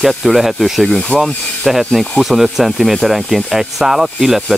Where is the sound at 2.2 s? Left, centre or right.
Centre.